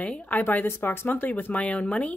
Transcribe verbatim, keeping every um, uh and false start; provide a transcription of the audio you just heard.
I buy this box monthly with my own money.